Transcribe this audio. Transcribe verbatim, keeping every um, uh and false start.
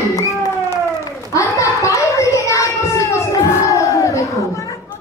ಅಂತ ತಾಯಂದಿರಿಗೆ ನ್ಯಾಯ ಕೊಡಿಸ್ಲಿಕ್ಕೋಸ್ಕರ.